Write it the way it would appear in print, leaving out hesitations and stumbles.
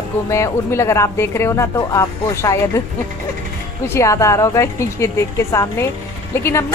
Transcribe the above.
गुम है। उर्मिल अगर आप देख रहे हो ना तो आपको शायद कुछ याद आ रहा होगा ये देख के सामने, लेकिन अब।